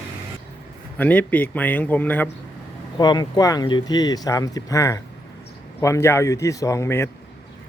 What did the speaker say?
อันนี้ปีกใหม่ของผมนะครับ ความกว้างอยู่ที่ 35 ความยาวอยู่ที่ 2 เมตร